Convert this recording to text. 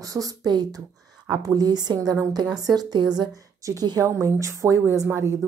Suspeito. A polícia ainda não tem a certeza de que realmente foi o ex-marido.